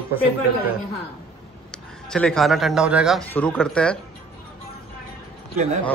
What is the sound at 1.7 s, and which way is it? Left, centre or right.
Speech, centre.